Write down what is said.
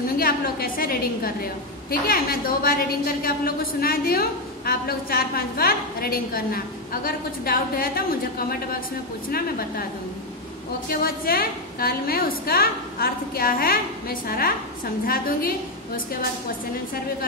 सुनूंगी आप लोग कैसे रीडिंग कर रहे हो, ठीक है। मैं 2 बार रीडिंग करके आप लोग को सुना दी हूँ, आप लोग 4-5 बार रीडिंग करना। अगर कुछ डाउट है तो मुझे कमेंट बॉक्स में पूछना, मैं बता दूंगी। ओके बच्चे, कल मैं उसका अर्थ क्या है मैं सारा समझा दूंगी। उसके बाद क्वेश्चन आंसर भी।